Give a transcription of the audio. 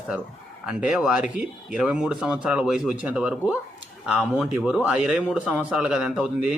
అంటే వారికి 23 సంవత్సరాల వయసు వచ్చేంత వరకు ఆ అమౌంట్ ఇవ్వరు. ఆ 23 సంవత్సరాలకు అది ఎంత అవుతుంది?